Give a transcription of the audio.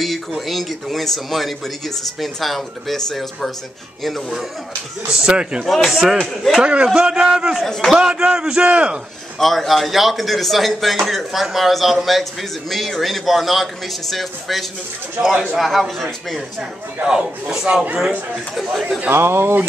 Vehicle and get to win some money, but he gets to spend time with the best salesperson in the world. Second is Bud Davis! Bud Davis, yeah! All right, y'all can do the same thing here at Frank Myers Automax. Visit me or any of our non-commissioned sales professionals. Marty, how was your experience here? Oh, it's all good. All